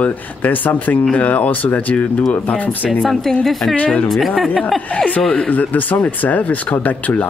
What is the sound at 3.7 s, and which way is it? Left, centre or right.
Speech, left.